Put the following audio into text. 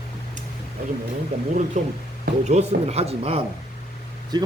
아주 모르니까 물을 좀 더 줬으면 하지만. 지금.